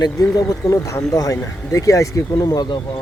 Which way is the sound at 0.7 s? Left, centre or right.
Left.